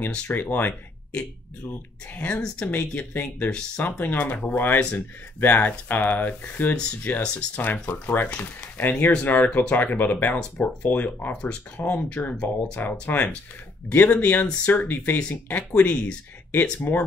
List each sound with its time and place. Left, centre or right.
0.3 s speech: left
2.1 s speech: centre